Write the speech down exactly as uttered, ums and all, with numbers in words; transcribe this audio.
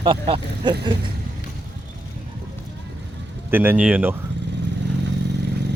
Tinan niyo yun, oh.